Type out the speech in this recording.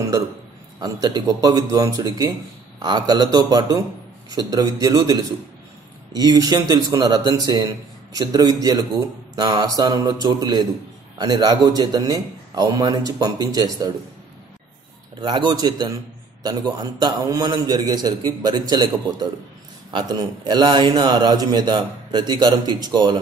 ఉండరు. అంతటి గొప్ప విద్వాంసుడికి ఆ కళతో పాటు క్షుద్ర విద్యలు తెలుసు. ఈ విషయం తెలుసుకున్న రతన్ సేన్ క్షుద్ర విద్యలకు నా ఆస్థానంలో చోటు లేదు అని రాఘవ్ చేతన్ని అవమానించి పంపించేస్తాడు. రాఘవ్ చేతన్ తనకు అంత అవమానం జరిగేసరికి భరించలేకపోతాడు. అతను ఎలా అయినా ఆ రాజు మీద ప్రతీకారం తీర్చుకోవాలి.